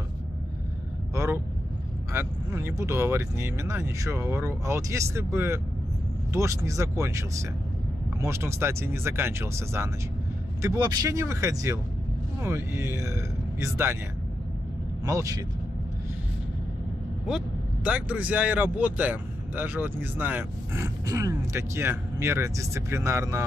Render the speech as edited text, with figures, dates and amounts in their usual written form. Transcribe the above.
Говорю, ну, не буду говорить ни имена, ничего, говорю, а вот если бы дождь не закончился, а может, он, кстати, не заканчивался за ночь, ты бы вообще не выходил, ну, и из здания? Молчит. Вот так, друзья, и работаем. Даже вот не знаю, какие меры дисциплинарного.